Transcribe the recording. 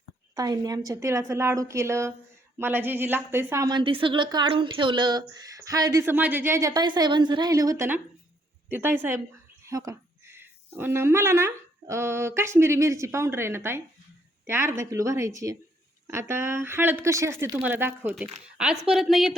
ताईंनी आमच्या तिळाचं लाडू केलं. मला जे जे लागतंय सामान ते सगळं काढून ठेवलं. हळदीचं माझ्या ज्या ज्या ताईसाहेबांचं राहिलं होतं ना, ते ताईसाहेब हो का मला ना काश्मीरी मिरची पावडर आहे ना ताई, ते अर्धा किलो भरायची आहे. आता हळद कशी असते तुम्हाला दाखवते. आज परत नाही येतो.